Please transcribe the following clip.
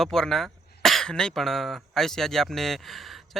બપોરના નહીં પણ આયુષી આજે આપને છે.